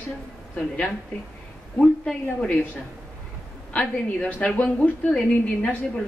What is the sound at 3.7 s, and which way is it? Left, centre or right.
Speech, left.